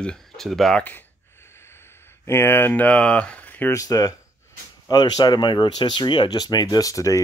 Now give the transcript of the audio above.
To the back. And here's the other side of my rotisserie. I just made this today.